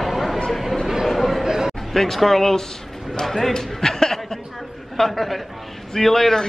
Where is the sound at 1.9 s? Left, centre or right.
Centre.